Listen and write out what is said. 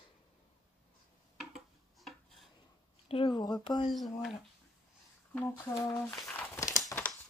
Je vous repose, voilà. Donc,